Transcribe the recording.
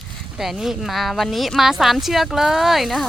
แต่นี่มาวันนี้มาสามเชือกเลยนะคะ